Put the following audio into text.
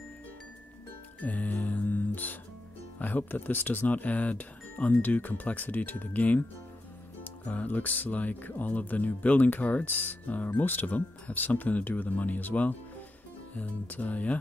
And I hope that this does not add undue complexity to the game. It looks like all of the new building cards, or most of them, have something to do with the money as well. And yeah,